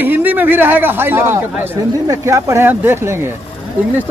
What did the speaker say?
हिंदी में भी रहेगा हाई लेवल के प्रश्न। हिंदी में क्या पढ़े हम देख लेंगे, इंग्लिश।